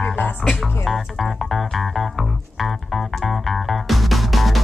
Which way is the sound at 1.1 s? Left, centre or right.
Centre.